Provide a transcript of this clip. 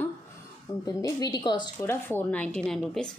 ఉంటుంది. వీటి కాస్ట్ కూడా 499 రూపీస్.